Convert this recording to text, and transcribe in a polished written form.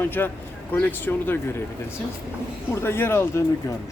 Koleksiyonu da görebilirsiniz. Burada yer aldığını görmüş.